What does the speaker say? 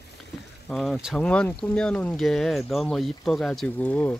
정원 꾸며놓은 게 너무 이뻐가지고.